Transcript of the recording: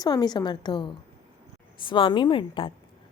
स्वामी समर्थ. स्वामी म्हणतात.